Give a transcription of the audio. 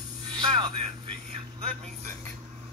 Now then, V, let me think.